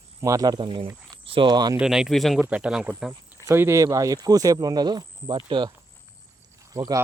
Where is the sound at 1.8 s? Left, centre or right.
Centre.